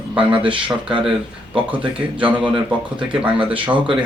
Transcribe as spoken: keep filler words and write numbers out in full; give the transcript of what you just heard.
বাংলাদেশ সরকারের পক্ষ থেকে, জনগণের পক্ষ থেকে, বাংলাদেশ সহকারী।